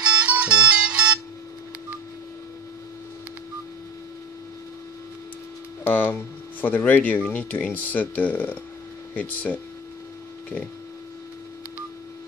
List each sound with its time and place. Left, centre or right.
0.0 s music: centre
5.9 s speech: left